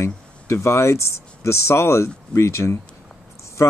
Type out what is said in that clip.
Divides the solid region from